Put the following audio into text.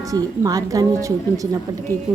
మార్గాన్ని చూపించినప్పటికీ.